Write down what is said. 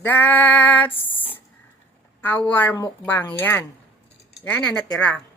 That's our mukbang yan. Yan ang natira.